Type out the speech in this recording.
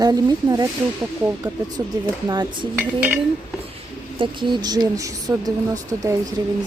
Лімітна ретро-упаковка 519 гривень. Такий джин 699 гривень.